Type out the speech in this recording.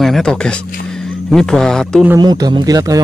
Ini toh guys. Ini batu nemu udah mengkilat kayak.